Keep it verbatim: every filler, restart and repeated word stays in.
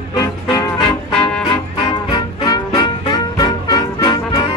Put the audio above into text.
(no speech)